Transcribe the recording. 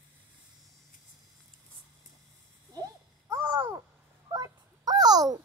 Oh! What? Oh!